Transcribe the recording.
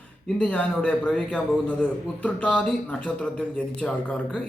ഇന്ന് ഞാനിവിടെ പ്രയോഗിക്കാൻ പോകുന്നത് ഉത്രട്ടാതി നക്ഷത്രത്തിൽ ജനിച്ച ആൾക്കാർക്ക്.